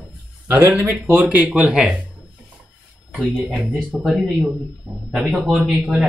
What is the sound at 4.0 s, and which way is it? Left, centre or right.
Speech, centre.